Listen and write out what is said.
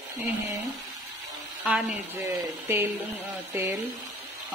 Ani je tel.